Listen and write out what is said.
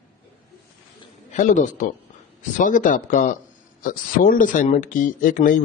Hello दोस्तों, स्वागत है आपका सोल्ड असाइनमेंट की एक नई।